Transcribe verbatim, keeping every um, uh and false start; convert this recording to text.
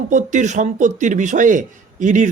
দম্পতির সম্পত্তির বিষয়ে ইডির।